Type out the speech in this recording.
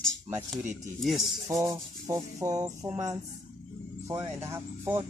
Maturity. Yes. 4 months, 4.5, 4.